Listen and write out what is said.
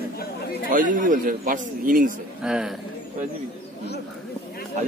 6 GB বলছে পার ইনিংসে। হ্যাঁ। 6 জিবি।